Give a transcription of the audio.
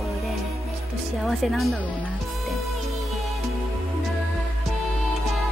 ろできっと幸せなんだろうなって。